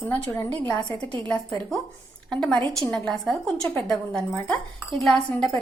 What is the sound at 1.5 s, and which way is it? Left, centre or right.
A woman's voice, centre.